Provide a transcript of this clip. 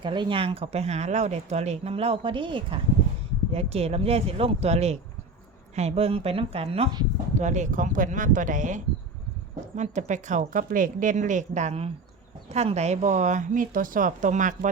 ก็เลยย่างเข้าไปหาเล่าได้ตัวเลขนำเล่าพอดีค่ะ เดี๋ยวเก๋ลำไยสิลงตัวเลข ให้เบิ่งไปนำกันเนาะตัวเลขของเพิ่นมาตัวใด มันจะไปเข้ากับเลขเด่นเลขดัง ทางใดบอมีตัวสอบตัวมักบ่